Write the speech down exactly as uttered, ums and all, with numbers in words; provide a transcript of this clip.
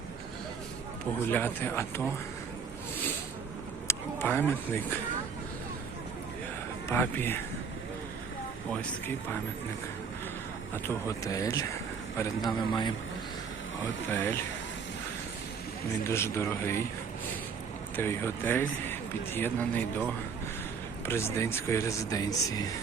Погуляти, а то пам'ятник папі. Ось такий пам'ятник. А то готель. Перед нами маємо готель. Він дуже дорогий. Той готель під'єднаний до президентської резиденції.